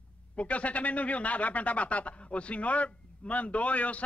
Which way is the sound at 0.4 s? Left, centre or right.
Left.